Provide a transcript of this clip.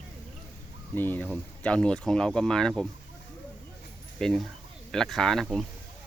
นี่นะผมเจ้าหนวดของเราก็มานะผม เป็นราคานะผม